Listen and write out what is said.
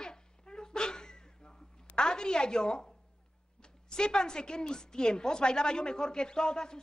Agria yo. Sépanse que en mis tiempos bailaba yo mejor que todas ustedes.